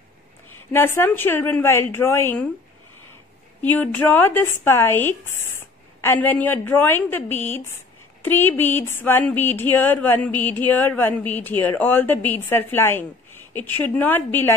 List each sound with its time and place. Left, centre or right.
0.5 s speech: centre
3.6 s speech: centre